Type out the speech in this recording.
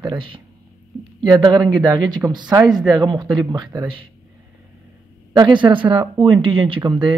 ته راشي، یا دغه رنګ د هغې چې کوم سایز دی هغه مختلف مخې ته راشي. د هغې سره سره O antigen چې کوم دی.